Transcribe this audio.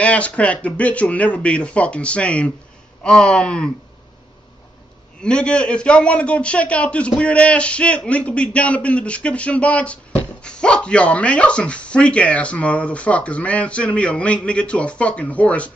Ass crack, the bitch will never be the fucking same. Nigga, if y'all want to go check out this weird ass shit, link will be down up in the description box. Fuck y'all, man. Y'all some freak ass motherfuckers, man. Sending me a link, nigga, to a fucking horse.